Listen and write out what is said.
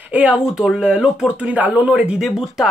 E ha avuto l'opportunità, l'onore di debuttare.